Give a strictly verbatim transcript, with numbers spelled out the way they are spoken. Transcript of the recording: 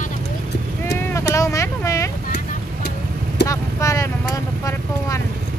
មួយគីឡូប៉ុន្មានបងម៉ាដប់ប្រាំពីរ មួយម៉ឺនប្រាំពីរពាន់។